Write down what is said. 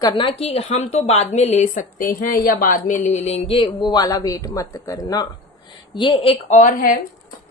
करना कि हम तो बाद में ले सकते हैं या बाद में ले लेंगे, वो वाला वेट मत करना। ये एक और है।